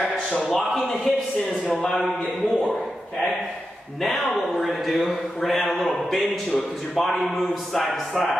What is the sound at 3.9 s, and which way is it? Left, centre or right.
A man's voice, centre.